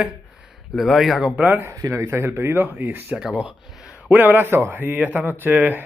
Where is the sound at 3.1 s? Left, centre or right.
Centre.